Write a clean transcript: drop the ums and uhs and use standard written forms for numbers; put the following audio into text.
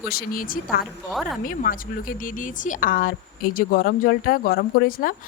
কষে নিয়েছি। তারপর আমি মাছগুলোকে দিয়ে দিয়েছি। আর এই যে গরম জলটা গরম করেছিলাম।